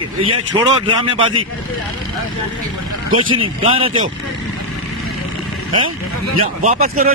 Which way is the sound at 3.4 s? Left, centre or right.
Centre.